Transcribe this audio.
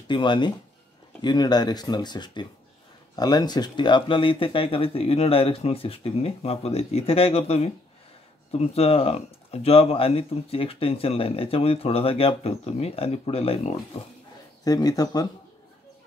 System आणि unidirectional system, align system. आपल्याला इथे काय करायचं? युनिडायरेक्शनल सिस्टीमनी मापं द्यायची. इथे काय करतो मी, तुमचं जॉब आणि तुमची एक्सटेन्शन लाईन याच्यामध्ये थोडासा गॅप ठेवतो मी आणि पुढे लाईन ओढतो. सेम इथं पण.